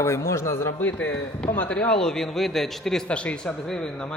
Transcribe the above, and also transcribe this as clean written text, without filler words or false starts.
Можна зробити по матеріалу, він вийде 460 гривень на.